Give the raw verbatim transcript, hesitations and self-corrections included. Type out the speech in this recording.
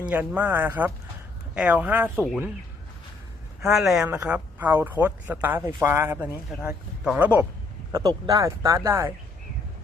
ยันมานะครับ แอล ห้าสิบ ห้าแรงนะครับ เพลาทดสตาร์ทไฟฟ้าครับตอนนี้สตาร์ทสองระบบ กระตุกได้ สตาร์ทได้